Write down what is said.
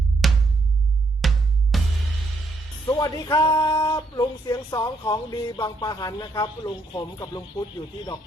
สวัสดีครับ ลุงเสียงสองของดีบางปะหันนะครับ ลุงขมกับลุงพุทธอยู่ที่ดอก